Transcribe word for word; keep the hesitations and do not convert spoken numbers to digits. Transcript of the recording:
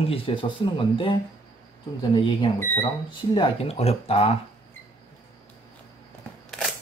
전기실에서 쓰는 건데 좀 전에 얘기한 것처럼 신뢰하기는 어렵다.